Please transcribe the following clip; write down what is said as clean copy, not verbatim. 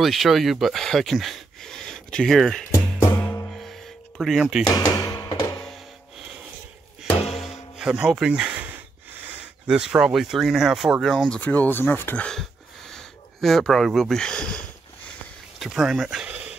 Really show you, but I can let you hear. Pretty empty. I'm hoping this probably 3.5, 4 gallons of fuel is enough to, yeah, it probably will be, to prime it.